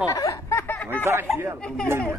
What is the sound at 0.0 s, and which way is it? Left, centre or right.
Snicker, left.